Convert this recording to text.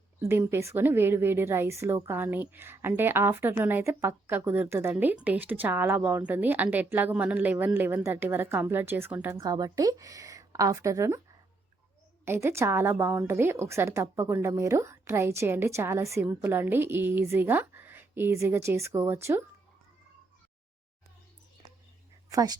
దింపేసుకొని వేడి వేడి రైస్లో కానీ, అంటే ఆఫ్టర్నూన్ అయితే పక్కా కుదురుతుందండి. టేస్ట్ చాలా బాగుంటుంది. అంటే ఎట్లాగో మనం 11, 11:30 వరకు కంప్లీట్ చేసుకుంటాం కాబట్టి ఆఫ్టర్నూన్ అయితే చాలా బాగుంటుంది. ఒకసారి తప్పకుండా మీరు ట్రై చేయండి. చాలా సింపుల్ అండి, ఈజీగా చేసుకోవచ్చు. ఫస్ట్.